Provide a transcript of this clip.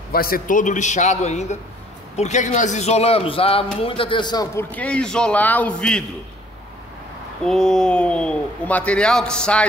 Vai ser todo lixado ainda. Por que que nós isolamos? Ah, muita atenção. Por que isolar o vidro? O material que sai